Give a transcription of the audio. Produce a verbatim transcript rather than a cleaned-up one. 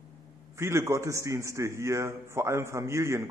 Viele Gottesdienste hier, vor allem Familien.